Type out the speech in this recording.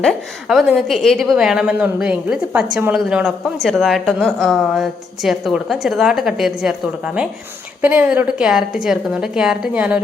അപ്പോൾ നിങ്ങൾക്ക് എരിവ് വേണമെന്നുണ്ട് എങ്കിൽ ഇത് പച്ചമുളക് ഇതിനോടൊപ്പം ചെറുതായിട്ടൊന്ന് ചേർത്ത് കൊടുക്കാം. ചെറുതായിട്ട് കട്ട് ചെയ്ത് ചേർത്ത് കൊടുക്കാമേ. പിന്നെ ഇതിലോട്ട് ക്യാരറ്റ് ചേർക്കുന്നുണ്ട്. ക്യാരറ്റ് ഞാനൊരു